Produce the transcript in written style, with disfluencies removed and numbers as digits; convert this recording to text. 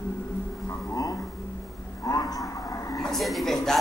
Tá bom? Ótimo. Mas é de verdade.